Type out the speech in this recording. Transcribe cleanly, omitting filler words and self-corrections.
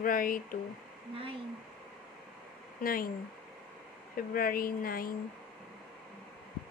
February 2. 9. 9. February 9.